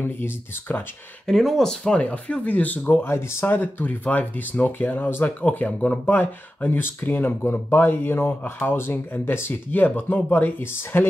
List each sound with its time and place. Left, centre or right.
0.0 s speech: left
1.3 s speech: centre
1.6 s speech: centre
2.0 s speech: left
3.0 s speech: left
6.0 s speech: left
9.7 s speech: left